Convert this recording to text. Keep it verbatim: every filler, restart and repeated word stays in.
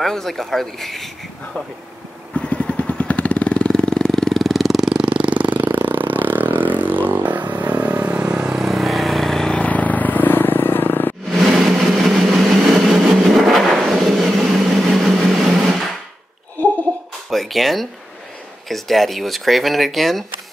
I was like a Harley. Oh, yeah. But again, because Daddy was craving it again.